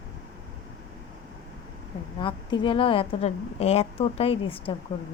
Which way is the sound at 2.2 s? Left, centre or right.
Centre.